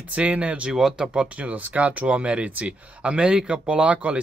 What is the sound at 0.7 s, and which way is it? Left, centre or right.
Speech, centre.